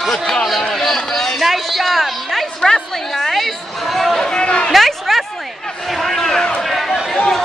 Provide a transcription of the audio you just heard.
Good job, Alex. Nice job. Nice wrestling, guys. Nice wrestling.